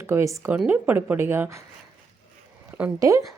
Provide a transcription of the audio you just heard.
వేసుకోండి, పొడి పొడిగా ఉంటే.